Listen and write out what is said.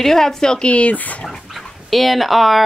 We do have Silkies in our